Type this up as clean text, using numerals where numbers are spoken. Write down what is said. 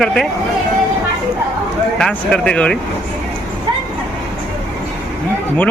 करते, डान्स करते गौरी. मुनु.